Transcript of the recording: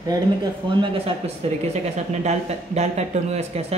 Redmi के phone में कैसे आपको इस तरीके से कैसे अपने dial pattern को कैसे।